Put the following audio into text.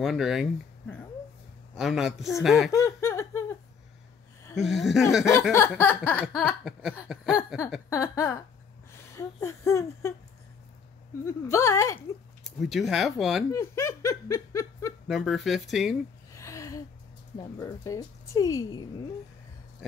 Wondering, I'm not the snack. But we do have one. Number 15. Number 15.